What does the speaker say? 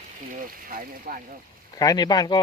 คือขายในบ้านก็ ขายในบ้านก็